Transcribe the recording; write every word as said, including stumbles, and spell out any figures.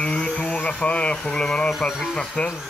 Deux tours à faire pour le meneur Patrick Martel.